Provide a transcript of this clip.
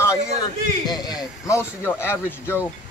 Out here, and most of your average Joe